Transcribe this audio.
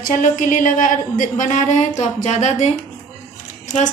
बच्चा लोग के लिए बना रहे हैं तो आप ज़्यादा दें। थोड़ा।